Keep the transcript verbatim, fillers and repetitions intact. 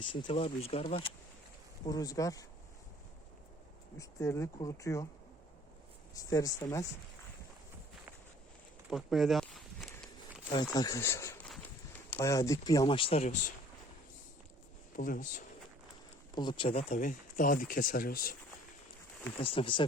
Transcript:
Esinti var, rüzgar var. Bu rüzgar üstlerini kurutuyor. İster istemez. Bakmaya devam. Evet arkadaşlar. Bayağı dik bir yamaçta arıyoruz. Buluyoruz. Buldukça da tabii daha dike sarıyoruz. Nefes nefese.